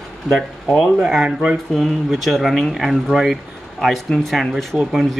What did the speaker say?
That all the Android phone which are running Android Ice Cream Sandwich 4.0.